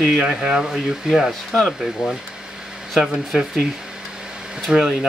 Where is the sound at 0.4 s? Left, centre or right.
Centre.